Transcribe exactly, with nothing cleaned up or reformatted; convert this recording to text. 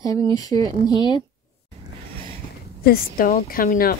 Having a shirt in here. This dog coming up.